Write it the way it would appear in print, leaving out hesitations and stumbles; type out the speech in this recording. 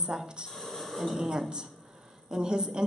Insect, an ant. In his